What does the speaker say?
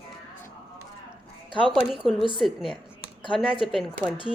เขาคนที่คุณรู้สึกเนี่ยเขาน่าจะเป็นคนที่